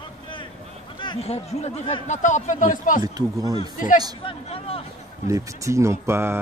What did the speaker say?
Direct, joue le direct. Nathan, à peine dans l'espace. Les tout grands, ils forcent. Les petits n'ont pas.